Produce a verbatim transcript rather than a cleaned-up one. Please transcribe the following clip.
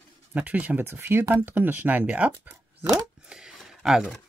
Natürlich haben wir zu viel Band drin, das schneiden wir ab. So, also.